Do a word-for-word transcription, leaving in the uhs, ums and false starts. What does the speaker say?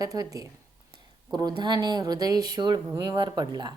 होते. क्रोधाने हृदयी शूळ भूमीवर पडला.